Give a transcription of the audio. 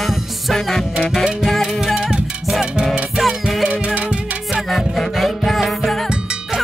Sola de mi casa, sola he salido, sola de mi casa.